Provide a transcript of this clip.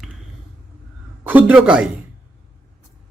ক্ষুদ্রকায়।